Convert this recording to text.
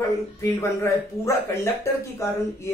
Field बन रहा है पूरा कंडक्टर के कारण।